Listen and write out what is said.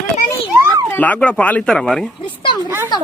నాకు కూడా పాలు ఇస్తారా మరి? ఇస్తాం.